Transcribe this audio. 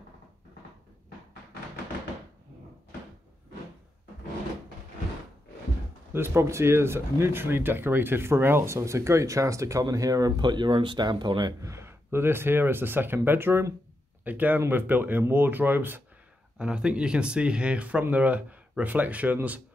This property is neutrally decorated throughout, so it's a great chance to come in here and put your own stamp on it. So this here is the second bedroom, again with built-in wardrobes, and I think you can see here from the reflections